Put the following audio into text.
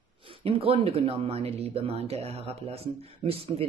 Im Grunde genommen, meine Liebe, meinte er herablassend, müssten wir